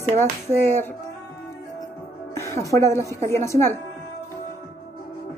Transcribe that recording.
Se va a hacer afuera de la Fiscalía Nacional.